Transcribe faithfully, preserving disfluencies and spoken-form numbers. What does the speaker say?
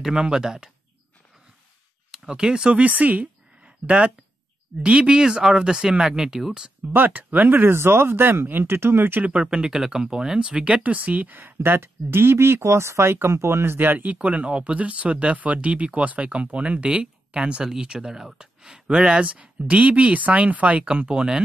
Remember that. Okay, so we see that D Bs are of the same magnitudes, but when we resolve them into two mutually perpendicular components, we get to see that D B cos phi components, they are equal and opposite, so therefore D B cos phi component, they cancel each other out. Whereas D B sin phi component,